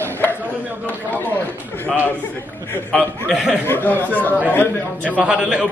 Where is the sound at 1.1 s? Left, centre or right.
Left.